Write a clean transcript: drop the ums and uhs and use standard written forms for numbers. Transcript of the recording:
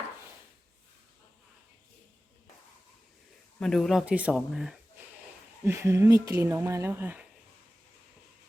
มาดูรอบที่สองนะ มีกลิ่นออกมาแล้วค่ะ